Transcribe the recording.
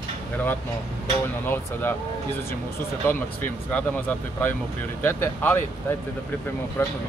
Verovatno dovoljno novca da izađemo u susret odmah svim zgradama, zato i pravimo prioritete, ali dajte da pripremimo projektnu.